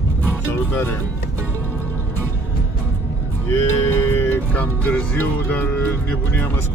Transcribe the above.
Salutare! E cam târziu, dar nebunia mă.